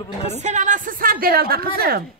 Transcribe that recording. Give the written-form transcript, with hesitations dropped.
Kız sen anası sandı herhalde kızım.